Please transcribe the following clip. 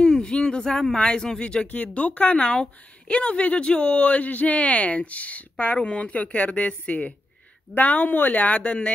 Bem-vindos a mais um vídeo aqui do canal. E no vídeo de hoje, gente, para o mundo que eu quero descer. Dá uma olhada.